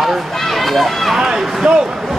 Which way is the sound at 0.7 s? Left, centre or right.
Centre.